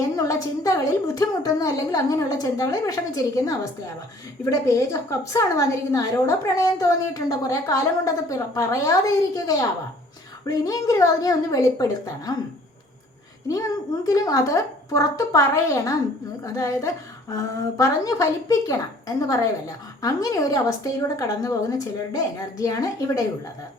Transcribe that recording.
എന്നുള്ള ചിന്തകളിൽ ബുദ്ധിമുട്ടുന്നു, അല്ലെങ്കിൽ അങ്ങനെയുള്ള ചിന്തകളിൽ വിഷമിച്ചിരിക്കുന്ന അവസ്ഥയാവാം. ഇവിടെ page of cups ആണ് വന്നിരിക്കുന്നത്. ആരോടോ പ്രണയം തോന്നിയിട്ടുണ്ട്, കുറേ കാലം കൊണ്ടത് പറയാതെ ഇരിക്കുകയാവാം. അപ്പോൾ ഇനിയെങ്കിലും അതിനെ ഒന്ന് വെളിപ്പെടുത്തണം, ഇനിയെങ്കിലും അത് പുറത്ത് പറയണം, അതായത് പറഞ്ഞു ഫലിപ്പിക്കണം എന്ന് പറയുമല്ലോ. അങ്ങനെ ഒരു അവസ്ഥയിലൂടെ കടന്നു പോകുന്ന ചിലരുടെ എനർജിയാണ് ഇവിടെയുള്ളത്.